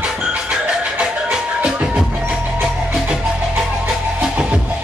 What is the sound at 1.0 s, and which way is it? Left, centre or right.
Music, centre.